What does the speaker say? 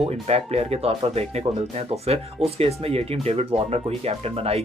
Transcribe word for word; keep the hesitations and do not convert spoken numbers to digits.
Impact player के तौर पर देखने को मिलते हैं तो फिर उस केस में ये टीम डेविड वार्नर को ही कैप्टन बनाएगी।